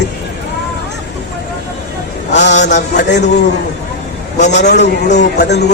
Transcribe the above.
నాకు పటేలు మా మనవడు ఇప్పుడు పటేలు.